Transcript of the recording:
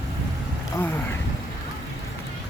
อ้าย